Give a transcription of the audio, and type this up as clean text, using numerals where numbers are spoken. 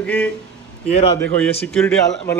कि ये रहा देखो, ये सिक्योरिटी।